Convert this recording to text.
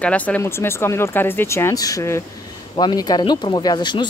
Calea asta le mulțumesc oamenilor care sunt decenți și oamenii care nu promovează și nu